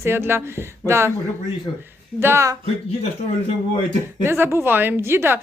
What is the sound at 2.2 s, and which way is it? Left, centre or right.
Speech, right.